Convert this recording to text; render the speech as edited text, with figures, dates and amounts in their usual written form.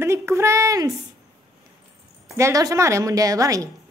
നിക്ക് friends, ജലദോഷം മാറിയാ മുന്നേ പറയും.